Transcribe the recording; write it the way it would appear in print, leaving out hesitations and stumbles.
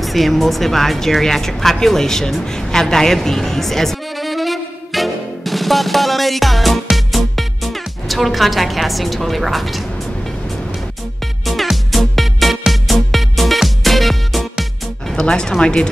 Seeing most of our geriatric population have diabetes as Total contact casting totally rocked. The last time I did